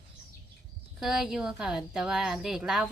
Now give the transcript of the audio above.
เคยอยู่ค่ะ แต่ว่าเลขลาว